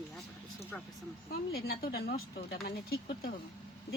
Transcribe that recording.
Complete না তো, ওটা নষ্ট, ওটা মানে ঠিক করতে হবে।